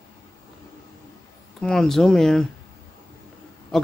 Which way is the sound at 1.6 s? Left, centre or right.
Centre.